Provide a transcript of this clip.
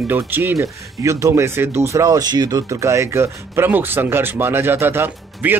Indochine युद्धों में से दूसरा और शीत युद्ध का एक प्रमुख संघर्ष माना जाता था।